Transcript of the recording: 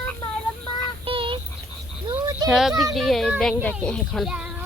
সব দিক দিয়ে এই ব্যাঙ ডাকে এখন।